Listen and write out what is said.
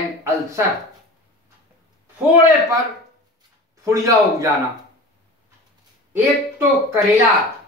Ulcer, फोड़े पर फुड़िया उग जाना। एक तो करेला।